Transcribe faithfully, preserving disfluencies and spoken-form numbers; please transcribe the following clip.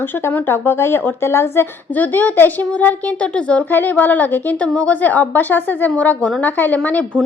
কেমন টকবগাইয়ে উঠতে লাগছে। যদিও দেশি মুরহার কিন্তু একটু জোল খাইলেই ভালো লাগে, কিন্তু মগজে অভ্যাস আছে যে মোরা গণনা খাইলে মানে।